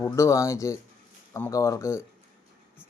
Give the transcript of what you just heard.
Food വാങ്ങിച്ച് നമുക്കവർക്ക്.